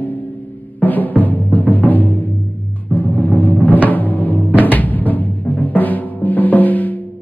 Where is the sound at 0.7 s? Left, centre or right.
Left.